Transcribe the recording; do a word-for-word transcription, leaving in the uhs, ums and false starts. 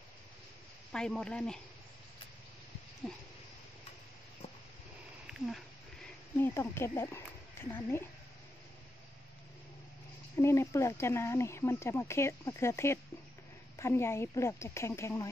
ไปหมดแล้วนี่ นี่ต้องเก็บแบบขนาดนี้ อันนี้ในเปลือกจะหนานี่มันจะมาเคมะเขือเทศ พันธุ์ใหญ่เปลือกจะแข็งๆหน่อย